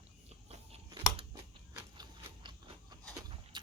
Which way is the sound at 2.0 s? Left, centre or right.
Centre.